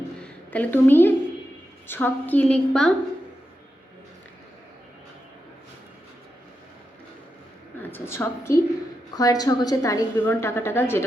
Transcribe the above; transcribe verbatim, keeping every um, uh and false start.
তাহলে তুমি ছক কি লিখবা? আচ্ছা, ছক কি? ক্ষয়ের ছক হচ্ছে তারিখ, বিবরণ, টাকা টাকা, যেটা।